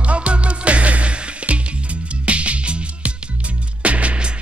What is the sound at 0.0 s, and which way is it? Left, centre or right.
Music, right.